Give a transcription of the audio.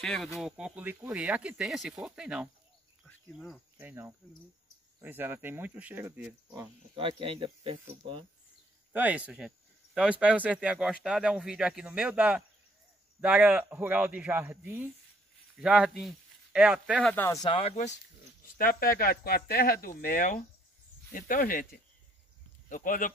Cheiro do coco licuri. Aqui tem esse coco? Tem não. Acho que não. Tem não. Pois é, ela tem muito cheiro dele. Ó, eu tô aqui ainda perturbando. Então é isso, gente. Então eu espero que vocês tenham gostado. É um vídeo aqui no meio da área rural de Jardim. Jardim é a terra das águas. Está pegado com a terra do mel. Então, gente, quando eu